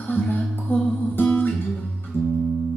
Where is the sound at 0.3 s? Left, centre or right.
Left.